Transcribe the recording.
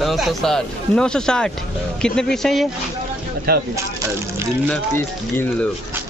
960। 960। कितने पीस हैं ये? 18 पीस। जितना पीस गिन लो।